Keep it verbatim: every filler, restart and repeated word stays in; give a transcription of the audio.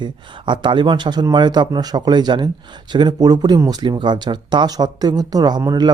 আর তালিবান শাসন মানে তো আপনারা সকলেই জানেন, সেখানে পুরোপুরি মুসলিম কালচার। তা সত্ত্বেও কিন্তু রহমানুল্লাহ।